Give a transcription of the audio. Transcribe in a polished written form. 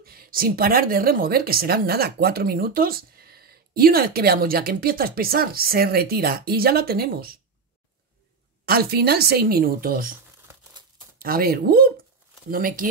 Sin parar de remover, que serán nada, 4 minutos. Y una vez que veamos ya que empieza a espesar, se retira y ya la tenemos. Al final, 6 minutos. A ver, no me quiere.